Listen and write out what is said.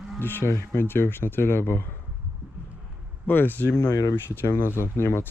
Dzisiaj będzie już na tyle, bo jest zimno i robi się ciemno, to nie ma co.